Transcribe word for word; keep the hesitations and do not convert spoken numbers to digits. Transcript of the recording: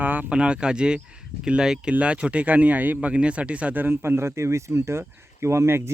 हा पन्हाळकाजे किल्ला एक किल्ला छोटेखानी आहे. बघण्यासाठी साधारण पंधरा ते वीस मिनटं किंवा मॅक्झिमम.